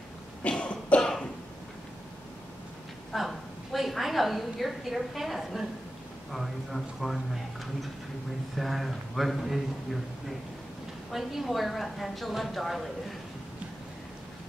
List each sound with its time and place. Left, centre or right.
0.4 s cough: left
3.1 s a woman's voice: centre
8.5 s a woman's voice: centre
11.1 s a woman's voice: centre